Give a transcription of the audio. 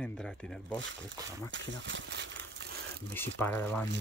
Entrati nel bosco, ecco la macchina, mi si para davanti.